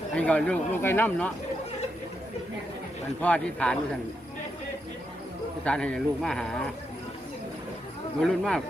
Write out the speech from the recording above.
อันก็ลูกไอ้น้ำเนาะ อันพ่อที่ฐานว่าซั่น อธิษฐานให้ลูกมาหา มื้อรุ่นมา